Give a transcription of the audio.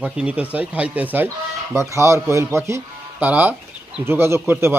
পাখি নিতে চাই, খাইতে চাই বা খাওয়ার কোয়েল পাখি, তারা যোগাযোগ করতে পারে।